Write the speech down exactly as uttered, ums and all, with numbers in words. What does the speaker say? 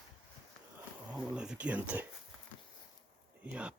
O, ale wygięty. Ja.